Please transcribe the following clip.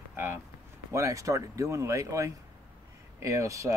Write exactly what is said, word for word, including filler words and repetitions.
Uh, what I started doing lately is uh,